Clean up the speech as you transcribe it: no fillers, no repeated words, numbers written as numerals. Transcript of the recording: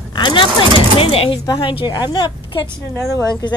I'm not putting him in there. He's behind you. I'm not catching another one because